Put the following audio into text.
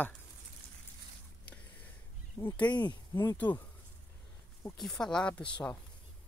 Não tem muito o que falar, pessoal.